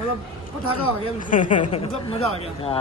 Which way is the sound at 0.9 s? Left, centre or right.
Left.